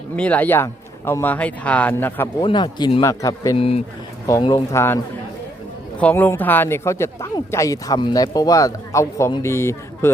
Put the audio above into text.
มีหลายอย่างเอามาให้ทานนะครับ โอ้น่ากินมากครับเป็นของโรงทาน ของโรงทานเนี่ยเขาจะตั้งใจทำนะเพราะว่าเอาของดีเพื่อ